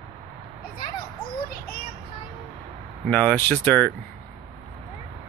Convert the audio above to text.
Is that an old air pile? No, that's just dirt.